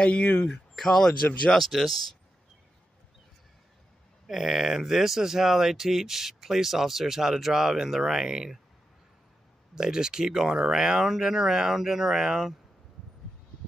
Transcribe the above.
IU College of Justice. And this is how they teach police officers how to drive in the rain. They just keep going around and around and around.